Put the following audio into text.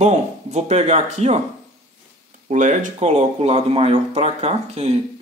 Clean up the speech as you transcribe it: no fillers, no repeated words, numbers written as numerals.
Bom, vou pegar aqui, ó, o LED, coloco o lado maior para cá, que